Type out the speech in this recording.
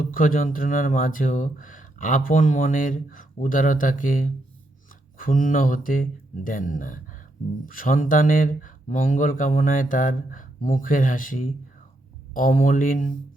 দুঃখ যন্ত্রণার মাঝেও আপন মনের উদারতাকে ক্ষুণ্ণ হতে দেন না। সন্তানের মঙ্গল কামনায় তার মুখের হাসি অমলিন।